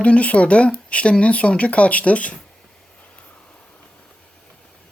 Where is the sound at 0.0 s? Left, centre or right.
Left.